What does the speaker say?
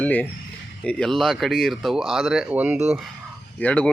ಅಲ್ಲಿ ಎಲ್ಲ ಕಡೆಗೆ ಇರ್ತವೆ. ಆದರೆ ಒಂದು ಎರಡು.